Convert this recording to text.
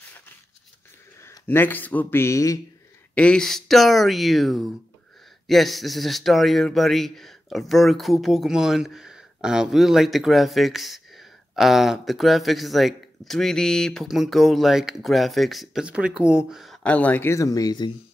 Next will be a Staryu. Yes, this is a Staryu, everybody. A very cool Pokemon. Really like the graphics. The graphics is like 3D Pokemon Go like graphics, but it's pretty cool. I like it. It's amazing.